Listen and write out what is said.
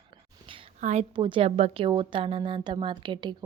ಆಯುಧ ಪೂಜೆ ಹಬ್ಬಕ್ಕೆ ಹೂ ತಗೊಳೋಣ ಅಂತ ಮಾರ್ಕೆಟಿಗೆ.